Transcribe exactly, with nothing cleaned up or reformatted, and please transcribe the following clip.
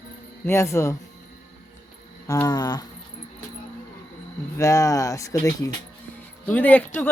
নিয়ে আসো। হ্যাঁ, ব্যাস, দেখি তুমি তো একটু।